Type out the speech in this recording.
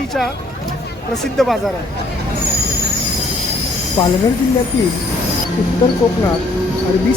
च्या प्रसिद्ध बाजार आहे. पालघर जिल्ह्यातील उत्तर कोकणात अरबी.